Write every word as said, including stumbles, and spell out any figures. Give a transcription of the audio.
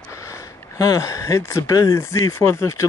Huh, it's a busy fourth of July.